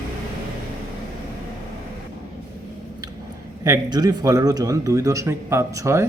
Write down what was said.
এক জুড়ি ফলের ওজন 2.56।